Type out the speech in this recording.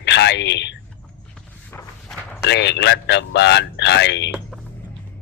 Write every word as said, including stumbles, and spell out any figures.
ไทย เลขรัฐบาลไทย